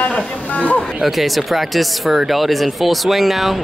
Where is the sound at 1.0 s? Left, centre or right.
Centre.